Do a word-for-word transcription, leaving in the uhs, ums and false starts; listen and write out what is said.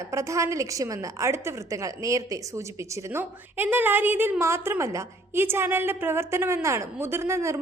പ്രധാന ലക്ഷ്യമെന്ന് അടുത്ത വൃത്തങ്ങൾ നേരത്തെ സൂചിപ്പിച്ചിരുന്നു. എന്നാൽ ആ രീതിയിൽ മാത്രമല്ല ഈ ചാനലിന്റെ പ്രവർത്തനമെന്നാണ് മുതിർന്ന.